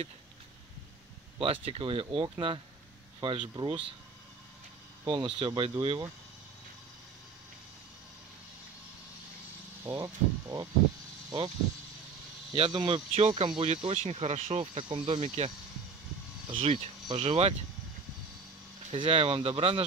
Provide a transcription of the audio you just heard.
Пластиковые окна, фальшбрус. Полностью обойду его. Оп, оп, оп. Я думаю, пчелкам будет очень хорошо в таком домике жить, поживать. Хозяевам добра.